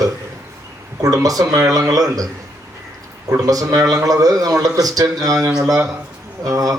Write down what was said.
കുടുംബ സമ്മേളനങ്ങളുണ്ട്. കുടുംബ സമ്മേളനങ്ങളത് നമ്മളുടെ ക്രിസ്ത്യൻ ഞങ്ങളുടെ.